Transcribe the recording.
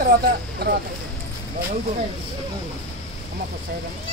తర్వాత తర్వాత అమ్మ.